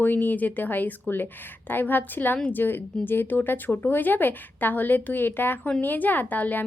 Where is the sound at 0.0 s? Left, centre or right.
Left.